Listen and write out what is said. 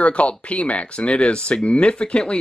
Called PMax, and it is significantly